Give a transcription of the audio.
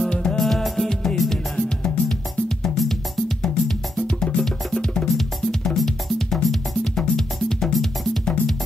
(no speech)